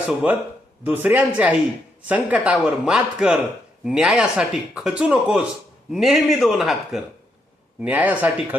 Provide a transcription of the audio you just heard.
सोबत दुसऱ्यांच्याही संकटावर मात कर. न्यायासाठी खचू नकोस, नेहमी दोन हात कर. न्यायासाठी.